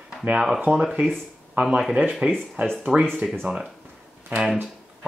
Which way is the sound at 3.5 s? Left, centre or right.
Right.